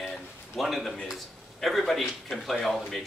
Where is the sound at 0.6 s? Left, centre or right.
Centre.